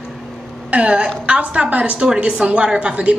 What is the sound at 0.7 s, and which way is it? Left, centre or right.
A woman's voice, right.